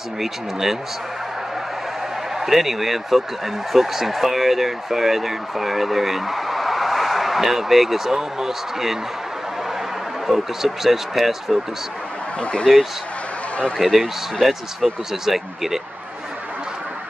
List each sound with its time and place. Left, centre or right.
0.2 s speech: centre
2.4 s speech: centre
10.2 s speech: centre
12.4 s speech: left
13.7 s speech: centre